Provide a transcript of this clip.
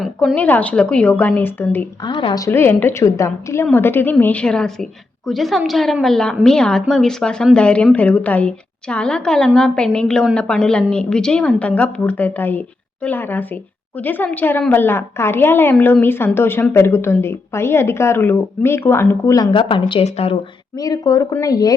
కొన్ని రాశులకు యోగాన్ని ఇస్తుంది. ఆ రాశులు ఏంటో చూద్దాం. వీటిలో మొదటిది మేషరాశి. కుజ సంచారం వల్ల మీ ఆత్మవిశ్వాసం, ధైర్యం పెరుగుతాయి. చాలా కాలంగా పెండింగ్లో ఉన్న పనులన్నీ విజయవంతంగా పూర్తవుతాయి. తులారాశి. కుజ సంచారం వల్ల కార్యాలయంలో మీ సంతోషం పెరుగుతుంది. పై అధికారులు మీకు అనుకూలంగా పనిచేస్తారు. మీరు కోరుకున్న ఏ